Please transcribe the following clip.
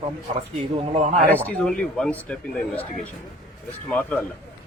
Arrest ചെയ്തു എന്നുള്ളതാണ്. Arrest is only one step in the investigation. Arrest മാത്രമല്ല.